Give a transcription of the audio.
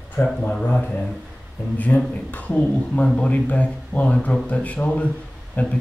Trap my right hand and gently pull my body back while I drop that shoulder. That